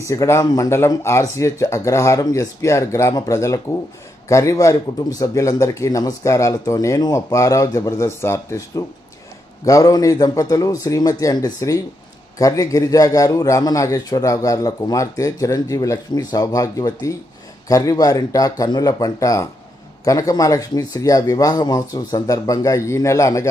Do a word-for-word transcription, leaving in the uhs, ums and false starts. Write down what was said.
సిగడాం మండలం ఆర్సిహెచ్ అగ్రహారం ఎస్పీఆర్ గ్రామ ప్రజలకు, కర్రివారి కుటుంబ సభ్యులందరికీ నమస్కారాలతో నేను అప్పారావు జబర్దస్త్ ఆర్టిస్టు. గౌరవనీయ దంపతులు శ్రీమతి అండ్ శ్రీ కర్రి గిరిజా గారు, రామనాగేశ్వరరావు గారుల కుమార్తె చిరంజీవి లక్ష్మి సౌభాగ్యవతి కర్రివారింట కన్నుల పంట కనకమహాలక్ష్మి శ్రియా వివాహ మహోత్సవం సందర్భంగా ఈ నెల అనగా.